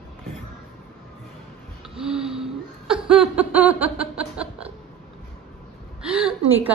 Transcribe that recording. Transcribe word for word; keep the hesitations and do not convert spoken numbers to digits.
निकाल।